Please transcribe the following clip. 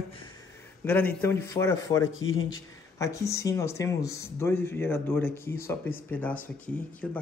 Granitão de fora a fora aqui, gente. Aqui sim nós temos dois refrigeradores aqui, só para esse pedaço aqui. Que